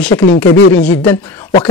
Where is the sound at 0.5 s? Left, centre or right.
Left.